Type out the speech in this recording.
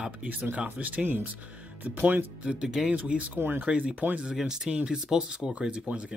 Eastern Conference teams. The games where he's scoring crazy points is against teams he's supposed to score crazy points against.